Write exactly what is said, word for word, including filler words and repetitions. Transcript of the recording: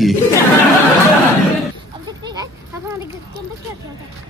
अब देखते हैं गाइस, अब हमारे घर के अंदर क्या क्या होता है।